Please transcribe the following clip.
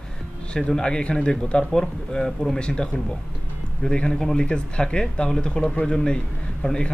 সেই জন্য আগে এখানে দেখব, তারপর পুরো মেশিনটা খুলবো। যদি এখানে কোনো লিকেজ থাকে তাহলে তো খোলার প্রয়োজন নেই, কারণ এখান।